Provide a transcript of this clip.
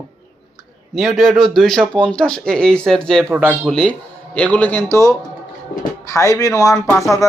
নিউডেডু 250 AH এর যে প্রোডাক্টগুলি, এগুলো কিন্তু 5 in 1 5000।